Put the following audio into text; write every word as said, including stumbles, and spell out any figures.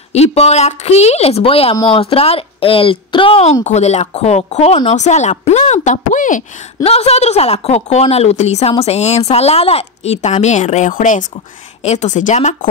Y por aquí les voy a mostrar el tronco de la cocona, o sea, la planta, pues. Nosotros a la cocona lo utilizamos en ensalada y también en refresco. Esto se llama.